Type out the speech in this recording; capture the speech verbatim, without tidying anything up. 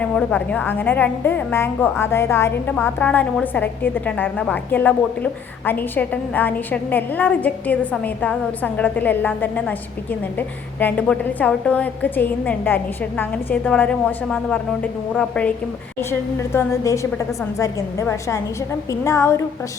അനുമോള് പറഞ്ഞു. അങ്ങനെ രണ്ട് മാംഗോ, അതായത് ആര്യന്റെ മാത്രമാണ് അനുമോള് സെലക്ട് ചെയ്തിട്ടുണ്ടായിരുന്നത്. ബാക്കി എല്ലാ ബോട്ടിലും അനീഷേട്ടൻ അനീഷേട്ടന്റെ എല്ലാം റിജക്റ്റ് ചെയ്ത സമയത്ത് ആ ഒരു സങ്കടത്തിലെല്ലാം തന്നെ നശിപ്പിക്കുന്നുണ്ട്. രണ്ട് ബോട്ടിൽ ചവിട്ടുകയൊക്കെ ചെയ്യുന്നുണ്ട്. അനീഷേട്ടൻ അങ്ങനെ ചെയ്ത് വളരെ മോശമാണെന്ന് പറഞ്ഞുകൊണ്ട് നൂറ് അപ്പോഴേക്കും അനീഷേട്ടന്റെ അടുത്ത് വന്ന് ദേഷ്യപ്പെട്ടൊക്കെ സംസാരിക്കുന്നുണ്ട്. പക്ഷേ അനീഷേട്ടൻ പിന്നെ ആ ഒരു പ്രശ്നം.